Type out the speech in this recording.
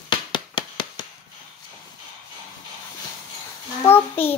Poppy.